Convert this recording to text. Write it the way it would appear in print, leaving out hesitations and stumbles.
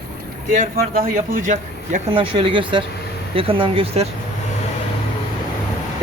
Diğer far daha yapılacak. Yakından şöyle göster. Yakından göster.